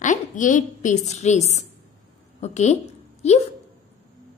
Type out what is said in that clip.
and 8 pastries. Okay, if